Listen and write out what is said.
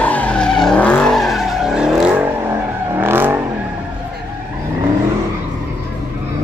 (no speech)